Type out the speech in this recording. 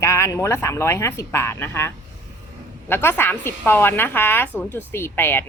กันม้วนละ 350 บาทนะคะ แล้วก็ 30 ปอนด์นะคะ 0.48